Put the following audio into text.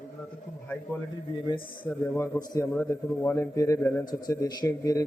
এগুলোতে খুব হাই কোয়ালিটির বিএমএস ব্যবহার করছি আমরা। দেখুন 1 এম্পিয়ারে ব্যালেন্স হচ্ছে, 150 এম্পিয়ারের।